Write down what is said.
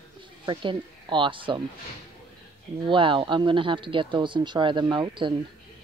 Freaking awesome. Wow, I'm going to have to get those and try them out and